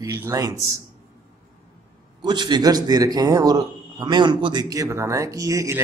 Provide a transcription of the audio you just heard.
Field lines. कुछ figures दे रखे हैं और हमें उनको देख के बताना है कि ये।